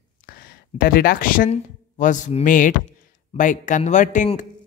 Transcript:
The reduction was made by converting